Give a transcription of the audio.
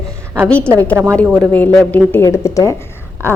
வீட்டில் வைக்கிற மாதிரி ஒரு வேல் அப்படின்ட்டு எடுத்துட்டேன்.